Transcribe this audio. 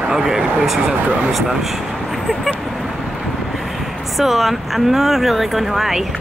I'll get into places I've got a moustache. So I'm not really going to lie.